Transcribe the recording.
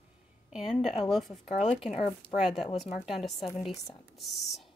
And a loaf of garlic and herb bread that was marked down to 70 cents.